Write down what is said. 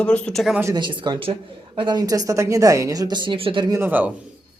Po prostu czekam, aż jeden się skończy, ale tam im często tak nie daje, nie? Żeby też się nie przeterminowało.